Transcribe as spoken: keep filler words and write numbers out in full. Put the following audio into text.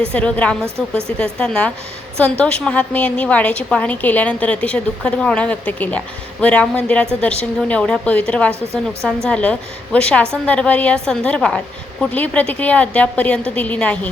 सर्व ग्रामस्थ उपस्थित असताना संतोष महात्मे यांनी वाड्याची पाहणी केल्यानंतर अतिशय दुःखद भावना व्यक्त केल्या व राम मंदिराचं दर्शन घेऊन एवढ्या पवित्र वास्तूचं नुकसान झालं व शासन दरबारी या संदर्भात कुठलीही प्रतिक्रिया अद्यापपर्यंत दिली नाही.